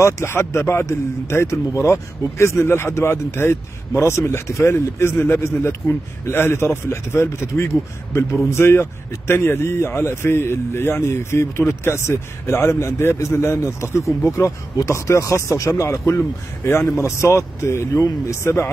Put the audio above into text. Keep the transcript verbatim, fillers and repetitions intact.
لحد بعد انتهايه المباراة، وبإذن الله لحد بعد انتهايه مراسم الاحتفال اللي بإذن الله بإذن الله تكون الأهلي طرف في الاحتفال بتتويجه بالبرونزيه الثانية ليه على في يعني في بطوله كاس العالم للأندية. بإذن الله نلتقيكم بكره وتغطيه خاصة وشامله على كل يعني منصات اليوم السابع.